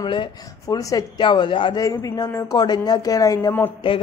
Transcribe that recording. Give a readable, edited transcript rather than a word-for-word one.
നമ്മൾ full set ആവും. അത് കഴിഞ്ഞ് പിന്നെ ഒന്ന് കുടഞ്ഞൊക്കെയാണ് അതിന്റെ മുട്ടയൊക്കെ.